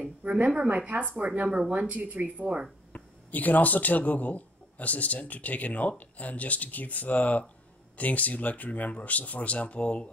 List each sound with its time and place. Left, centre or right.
0.0 s speech: right
2.9 s speech: left